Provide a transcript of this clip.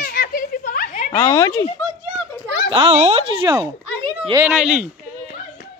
Aquele pipa lá? Aonde? Aonde, João? E aí, Naili?